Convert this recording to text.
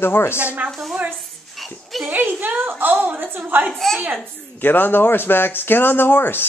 The horse. You got to mount the horse. There you go. Oh, that's a wide stance. Get on the horse, Max. Get on the horse.